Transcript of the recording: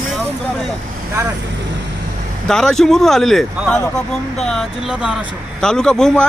धाराशिवमधून आलेले आहेत. तालुका भूम, जिल्हा धाराशिव. तालुका भूम.